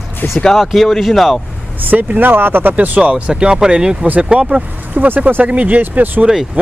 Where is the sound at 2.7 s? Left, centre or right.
Right.